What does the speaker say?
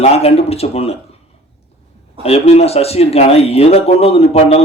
நான் கண்டுபிடிச்ச பொண்ணு. அது எப்படின்னா, சசி இருக்கானே, எதை கொண்டு வந்து நிப்பாட்டினாலும்.